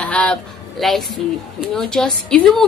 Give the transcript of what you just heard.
I have likes to, you know, just it's even